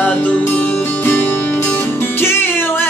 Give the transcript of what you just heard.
O que eu